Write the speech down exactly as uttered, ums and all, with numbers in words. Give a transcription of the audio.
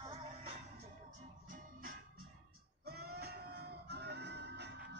(no speech)